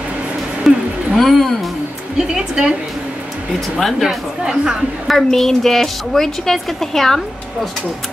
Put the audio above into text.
You think it's good? It's wonderful. Yeah, it's good, huh? Our main dish. Where'd you guys get the ham? Costco.